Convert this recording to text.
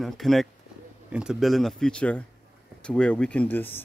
Connect into building a future to where we can just